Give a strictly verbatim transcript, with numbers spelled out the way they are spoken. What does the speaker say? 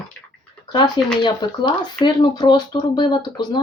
Крафіни я пекла, сирну просто робила, таку, знаєте,